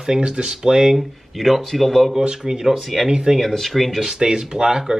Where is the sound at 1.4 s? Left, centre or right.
Centre.